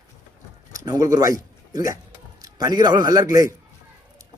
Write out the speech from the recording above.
நான் உங்களுக்கு ஒரு வாய் இருங்க. பனிக்கிற அவ்வளோ நல்லா இருக்குல்லே.